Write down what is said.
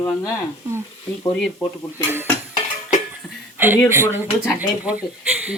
வாங்க, நீ கொரியர் போட்டு கொடுத்துருவ. கொரியர் போடுறது போய் சண்டையை போட்டு.